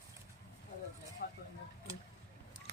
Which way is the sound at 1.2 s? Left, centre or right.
Left.